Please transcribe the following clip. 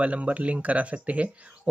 Mobile number link करा सकते हैं।